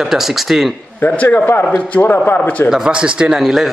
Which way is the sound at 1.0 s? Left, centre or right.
Left.